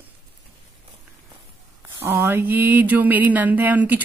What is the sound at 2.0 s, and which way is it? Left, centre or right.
Speech, right.